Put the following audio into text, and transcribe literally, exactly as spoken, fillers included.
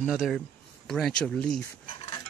Another branch of leaf.